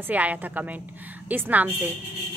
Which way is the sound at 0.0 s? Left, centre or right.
Right.